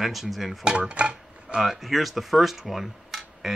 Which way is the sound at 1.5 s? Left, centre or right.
Centre.